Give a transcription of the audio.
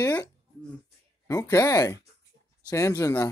It? Okay. Sam's in the